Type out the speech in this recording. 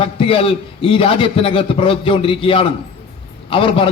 ശക്തികൾ ഈ രാജ്യത്തിനകത്ത് പ്രവർത്തിച്ചുകൊണ്ടിരിക്കുകയാണ്. അവർ പറഞ്ഞു.